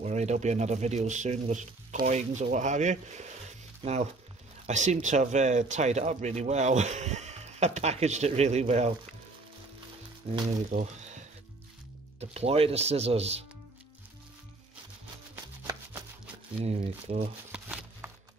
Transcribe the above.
Worry, there'll be another video soon with coins or what have you. Now, I seem to have tied it up really well. I packaged it really well. There we go. Deploy the scissors. There we go.